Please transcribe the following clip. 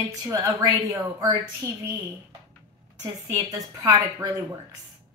Into a radio or a TV to see if this product really works.